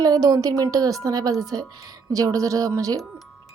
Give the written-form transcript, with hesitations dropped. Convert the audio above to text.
आणि 2-3 मिनटं जास्त नाही भाजायचं आहे, जेवढं जर म्हणजे.